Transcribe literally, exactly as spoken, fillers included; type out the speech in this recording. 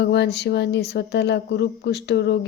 भगवान शिवांनी स्वतःला कुरूप कुष्ठरोगी.